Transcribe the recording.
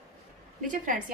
लीजिए फ्रेंड्स।